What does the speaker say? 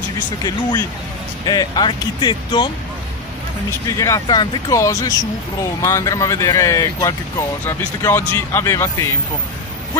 Visto che lui è architetto, mi spiegherà tante cose su Roma, andremo a vedere qualche cosa, visto che oggi aveva tempo.